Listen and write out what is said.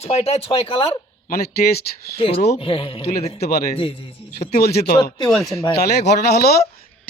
6টায় 6 colour. মানে test স্বরূপ তুলে দেখতে পারে। জি জি জি। সত্যি বলছি তো? সত্যি বলছেন ভাই। তাহলে ঘটনা হলো।